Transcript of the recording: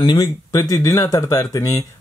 ನಿಮಗೆ ಪ್ರತಿ ದಿನ ತರ್ತಾ ಇರ್ತೀನಿ.